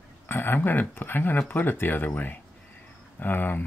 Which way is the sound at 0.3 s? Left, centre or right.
Left.